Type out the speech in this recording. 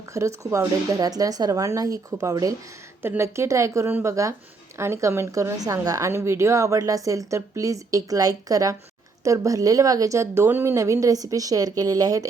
खरंच खूप आवडेल, घरातल्या सर्वांनाही खूप आवडेल. तर नक्की ट्राय करून बघा आणि कमेंट करून सांगा. आणि व्हिडिओ आवडला असेल तर प्लीज एक लाईक करा. तर भरलेल्या वांग्याच्या दोन मी नवीन रेसिपी शेअर केलेल्या आहेत.